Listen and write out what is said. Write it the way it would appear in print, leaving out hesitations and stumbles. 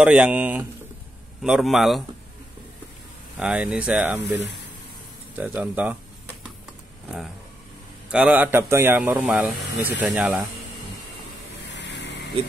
Yang normal, nah ini saya ambil, saya contoh. Nah, kalau adaptor yang normal ini sudah nyala.